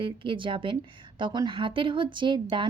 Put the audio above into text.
যাবেন তখন হাতের হচ্ছে ডান।